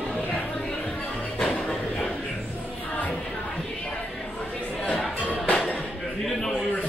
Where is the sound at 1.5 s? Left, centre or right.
Centre.